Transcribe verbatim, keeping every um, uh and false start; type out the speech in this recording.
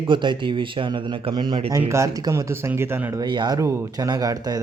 ಗೊತ್ತಾಯ್ತು ಈ ವಿಷಯ ಅನ್ನೋದನ್ನ ಕಮೆಂಟ್ ಮಾಡಿ. ಅಂಡ್ ಕಾರ್ತಿಕ ಮತ್ತು ಸಂಗೀತ ನಡುವೆ ಯಾರು ಚೆನ್ನಾಗಿ ಆಡ್ತಾ ಇದ್ದಾರೆ?